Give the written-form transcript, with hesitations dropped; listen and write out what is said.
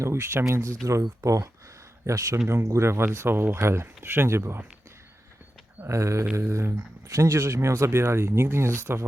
Ujścia Międzyzdrojów po Jastrzębią Górę, Władysławową Hel. Wszędzie była. Wszędzie żeśmy ją zabierali. Nigdy nie zostawała.